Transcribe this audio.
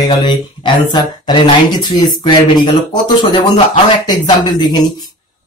গেল এই অ্যান্সার। তাহলে 93 স্কোয়ার বেরিয়ে গেল। কত সোজা বন্ধু। আরো একটা এক্সাম্পল দেখে নি।